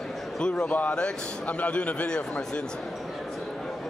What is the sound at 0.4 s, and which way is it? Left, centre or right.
A man's voice, centre.